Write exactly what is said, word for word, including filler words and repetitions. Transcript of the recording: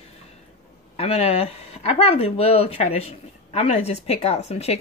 I'm gonna, I probably will try to, I'm gonna just pick out some chicken.